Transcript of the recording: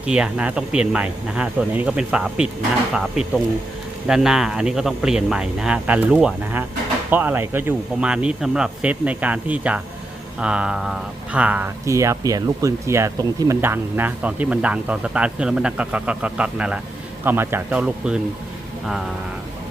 เกียร์นะต้องเปลี่ยนใหม่นะฮะส่วนอันนี้ก็เป็นฝาปิดนะฮะฝาปิดตรงด้านหน้า อันนี้ก็ต้องเปลี่ยนใหม่นะฮะกันรั่วนะฮะเพราะอะไรก็อยู่ประมาณนี้สำหรับเซตในการที่จะ ผ่าเกียร์เปลี่ยนลูกปืนเกียร์ตรงที่มันดังนะตอนที่มันดังตอนสตาร์ทเครื่องแล้วมันดังกักกักกักกักกักนั่นแหละก็มาจากเจ้าลูกปืน